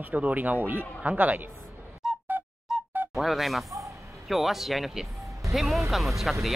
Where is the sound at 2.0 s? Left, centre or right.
Centre.